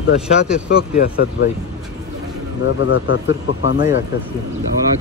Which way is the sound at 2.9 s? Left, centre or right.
Left.